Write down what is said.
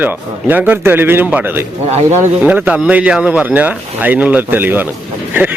ഞങ്ങൾക്കൊരു തെളിവിനും പാടത്. അതിനാണിത്. നിങ്ങൾ തന്നില്ല എന്ന് പറഞ്ഞാൽ അതിനുള്ളൊരു തെളിവാണ്.